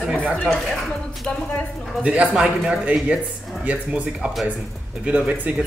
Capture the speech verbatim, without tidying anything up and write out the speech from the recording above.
Gemerkt habe, erstmal so zusammenreißen und was. Das erste Mal habe ich gemerkt, ey, jetzt, jetzt muss ich abreißen. Entweder wechsle ich jetzt.